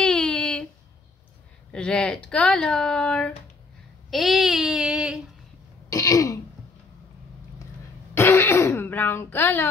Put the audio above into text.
Red color. A. Brown color.